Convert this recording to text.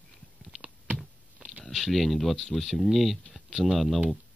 Шли они 28 дней. Цена одного.